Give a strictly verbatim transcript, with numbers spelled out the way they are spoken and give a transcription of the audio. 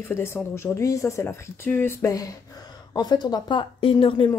Il faut descendre aujourd'hui, ça c'est la friteuse. Ben, en fait, on n'a pas énormément.